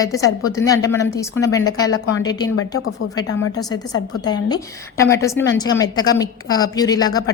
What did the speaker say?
అయితే సరిపోతుంది. అంటే మనం తీసుకున్న బెండకాయల క్వాంటిటీని బట్టి ఒక 4-5 టమాటోస్ అయితే సరిపోతాయండి. టమాటోస్ని మంచిగా మెత్తగా ప్యూరీలాగా.